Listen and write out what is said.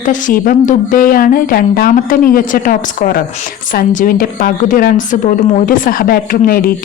ശിവം ദുബെയാണ് രണ്ടാമത്തെ മികച്ച top scorer. സഞ്ജുവിന്റെ പകുതി റൺസ് പോലും ഒരു സഹബാറ്ററും നേടിയിട്ടില്ല.